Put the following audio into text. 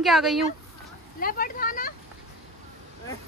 के आ गई हूँ। लेपर्ड था ना।